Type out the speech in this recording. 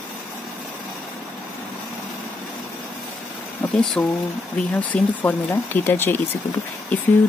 Okay, so we have seen the formula theta j is equal to, if you